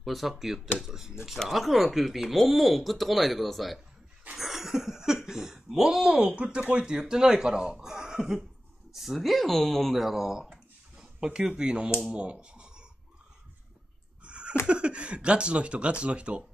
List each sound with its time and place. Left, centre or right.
0.0 s speech: centre
8.9 s speech: centre
11.0 s a sound: centre
11.4 s speech: centre
14.2 s a sound: right
14.7 s speech: right